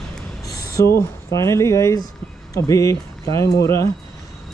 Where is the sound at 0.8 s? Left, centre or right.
Left.